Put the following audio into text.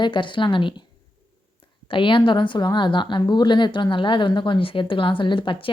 கரிசலாங்கண்ணி கையாந்தரம்னு சொல்லுவாங்க, அதுதான் நம்ம ஊர்லேருந்து எடுத்துகிட்டு வந்தால அதை வந்து கொஞ்சம் சேர்த்துக்கலாம்னு சொல்லி பச்சை.